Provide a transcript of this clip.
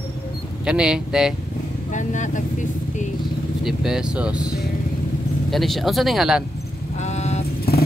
Kani, te? Kana tag 50. 50 pesos. Kani siya. Unsa ning ngalan? Ah.